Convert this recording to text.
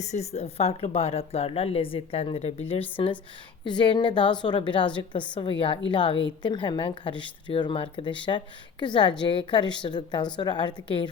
Siz farklı baharatlarla lezzetlendirebilirsiniz. Üzerine daha sonra birazcık da sıvı yağ ilave ettim. Hemen karıştırıyorum arkadaşlar. Güzelce karıştırdıktan sonra artık air